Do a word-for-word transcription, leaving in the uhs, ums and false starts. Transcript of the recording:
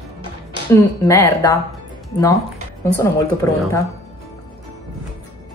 Mm, merda. No? Non sono molto pronta.